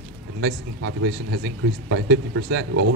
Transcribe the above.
And the Mexican population has increased by 50%, over.